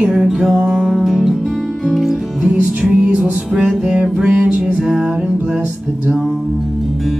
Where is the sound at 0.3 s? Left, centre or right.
Centre.